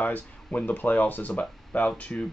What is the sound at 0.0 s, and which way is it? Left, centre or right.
Speech, left.